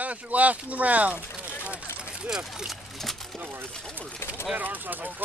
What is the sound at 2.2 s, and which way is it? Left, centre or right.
Speech, centre.